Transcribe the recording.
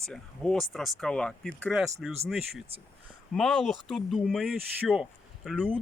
Гостра скала, підкреслюю, знищується. Мало хто думає, що люди.